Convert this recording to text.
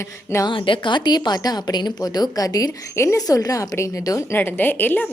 நான் அந்த கார்த்தியை பார்த்தேன் அப்படின்னு போதும் கதிர் என்ன சொல்ற அப்படின்னதும் நடந்த எல்லா